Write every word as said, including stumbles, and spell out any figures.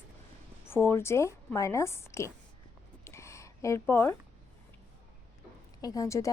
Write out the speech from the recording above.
four j minus k। এরপর এখানে যদি।